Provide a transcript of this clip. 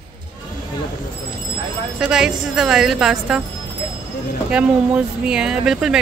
So guys, this is the viral pasta. क्या मोमोज भी हैं, बिल्कुल।